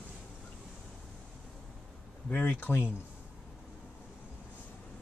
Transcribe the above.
Very clean.